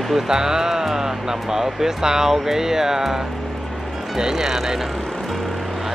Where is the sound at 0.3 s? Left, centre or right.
Centre.